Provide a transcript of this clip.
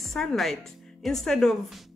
Sunlight, instead of